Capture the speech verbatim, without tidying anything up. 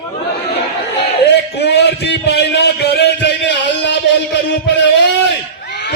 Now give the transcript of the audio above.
એ કુંવરજીભાઈના ઘરે જઈને હલ્લા બોલ કરવું પડે હોય.